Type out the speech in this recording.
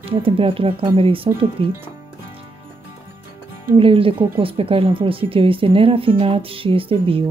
La temperatura camerei s-au topit. Uleiul de cocos pe care l-am folosit eu este nerafinat și este bio.